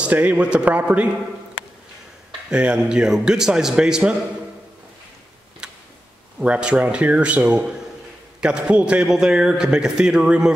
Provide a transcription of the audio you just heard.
Stay with the property. And, you know, good sized basement. Wraps around here. So got the pool table there, can make a theater room over.